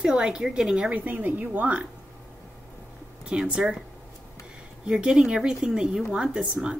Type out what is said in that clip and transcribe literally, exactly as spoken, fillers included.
Feel like you're getting everything that you want, Cancer. You're getting everything that you want this month.